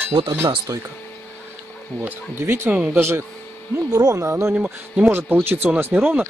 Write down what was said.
Вот одна стойка. Вот. Удивительно, но даже, ну, ровно, оно не может получиться у нас неровно.